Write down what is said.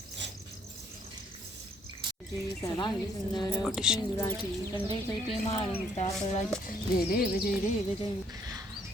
सर्वांगी सुंदर सिंदुराची, कंठे चौके माळ मुक्ता फळाची. जय देव जय देव जय.